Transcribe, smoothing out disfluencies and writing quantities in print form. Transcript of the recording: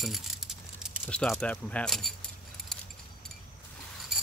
To stop that from happening.